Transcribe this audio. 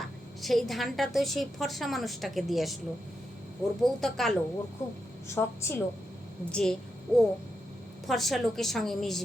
সেই ধানটা তো সেই ফর্সা মানুষটাকে দিয়ে আসলো। ওর বউ তো কালো, ওর খুব শখ ছিল যে ও ফর্সা লোকের সঙ্গে মিশবে।